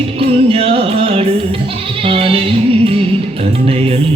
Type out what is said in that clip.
കുഞ്ഞാട് ആലയിൽ തന്നെയല്ല.